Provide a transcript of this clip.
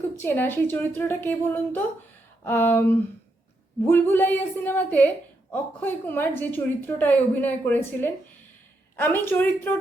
খুব চেনা। সেই চরিত্রটা কে বলুন তো? ভুলভুলাইয়া সিনেমাতে অক্ষয় কুমার যে চরিত্রটায় অভিনয় করেছিলেন। আমি চরিত্র।